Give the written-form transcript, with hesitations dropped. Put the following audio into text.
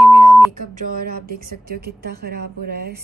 मेरा makeup drawer आप देख सकते हो कितना ख़राब हो रहा है।